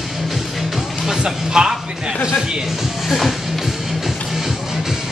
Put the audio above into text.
Put some pop in that shit.